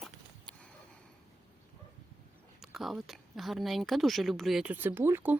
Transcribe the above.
Така от гарненька. Дуже люблю я цю цибульку.